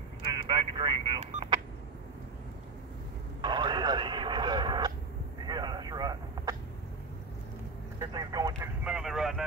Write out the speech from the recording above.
Send it back to Greenville. Oh, you had an easy day. Yeah, that's right. Everything's going too smoothly right now.